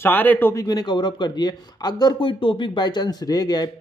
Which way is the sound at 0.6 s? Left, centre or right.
Left.